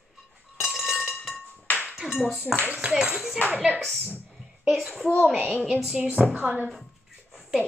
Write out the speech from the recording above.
Have more snow. So this is how it looks. It's forming into some kind of thing.